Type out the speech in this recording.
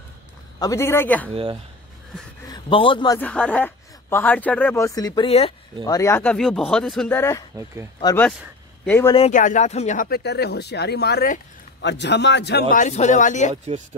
अभी दिख रहा है क्या? Yeah. बहुत मजा आ रहा है, पहाड़ चढ़ रहे हैं, बहुत स्लिपरी है। और यहाँ का व्यू बहुत ही सुंदर है। और बस यही बोलेंगे कि आज रात हम यहाँ पे कर रहे हैं, होशियारी मार रहे हैं और झमाझम बारिश होने वाली है।